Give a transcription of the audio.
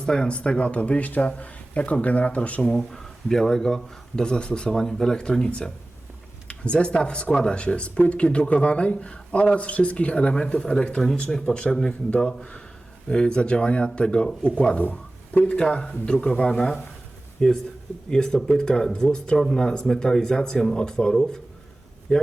Korzystając z tego oto wyjścia jako generator szumu białego do zastosowań w elektronice. Zestaw składa się z płytki drukowanej oraz wszystkich elementów elektronicznych potrzebnych do zadziałania tego układu. Płytka drukowana jest to płytka dwustronna z metalizacją otworów.